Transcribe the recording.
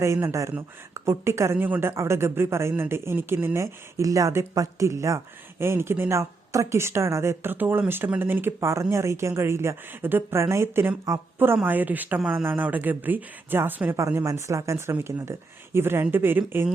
കരയുന്നുണ്ടായിരുന്നു. പൊട്ടിക്കരഞ്ഞുകൊണ്ട് അവിടെ ഗബ്രി പറയുന്നുണ്ട്, എനിക്ക് നിന്നെ ഇല്ലാതെ പറ്റില്ല, എനിക്ക് നിന്നെ അത്രയ്ക്ക് ഇഷ്ടമാണ്, അത് എത്രത്തോളം ഇഷ്ടമുണ്ടെന്ന് എനിക്ക് പറഞ്ഞറിയിക്കാൻ കഴിയില്ല, ഇത് പ്രണയത്തിനും അപ്പുറമായൊരു ഇഷ്ടമാണെന്നാണ് അവിടെ ഗബ്രി ജാസ്മിനെ പറഞ്ഞ് മനസ്സിലാക്കാൻ ശ്രമിക്കുന്നത്. ഇവർ രണ്ടുപേരും.